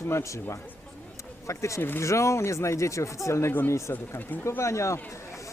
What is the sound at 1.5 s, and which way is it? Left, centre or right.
A man's voice, left.